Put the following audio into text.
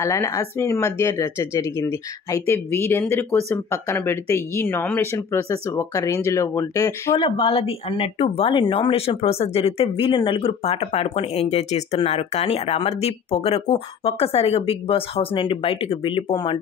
అలానే అశ్విని మధ్య రచ్చ జరిగింది. అయితే వీరందరి కోసం పక్కన పెడితే ఈ నామినేషన్ ప్రాసెస్ ఒక రేంజ్లో ఉంటే వాళ్ళది అన్నట్టు వాళ్ళ నామినేషన్ ప్రాసెస్ జరిగితే వీళ్ళు నలుగురు పాట పాడుకొని ఎంజాయ్ చేస్తున్నారు. కానీ అమర్దీప్ పొగరకు ఒక్కసారిగా big boss house నుండి బయటకు వెళ్ళిపోమంటూ.